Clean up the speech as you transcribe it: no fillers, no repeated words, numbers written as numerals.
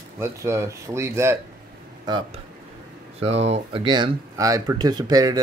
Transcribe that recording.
Let's sleeve that up. So again, I participated